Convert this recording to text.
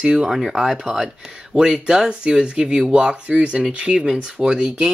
2 on your iPod. What it does do is give you walkthroughs and achievements for the game.